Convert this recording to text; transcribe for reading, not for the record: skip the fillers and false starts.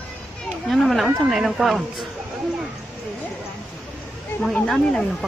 Yan naman na unsa na ilang kwaon. Mga inani lang ilang.